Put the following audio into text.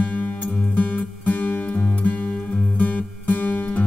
(no speech)